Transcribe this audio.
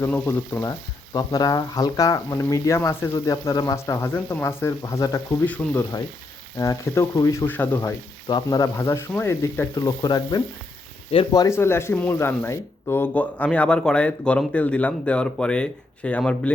জন্য উপযুক্ত না। তো আপনারা হালকা মানে মিডিয়াম আছে যদি আপনারা মাছটা ভাজেন তো মাছের ভাজাটা খুবই সুন্দর হয়, খেতেও খুবই সুস্বাদু হয়। তো আপনারা ভাজার সময় এই দিকটা একটু লক্ষ্য রাখবেন। এরপরই চলে আসি মূল রান্নায়। তো আমি আবার কড়াইয়ে গরম তেল দিলাম, দেওয়ার পরে সেই আমার।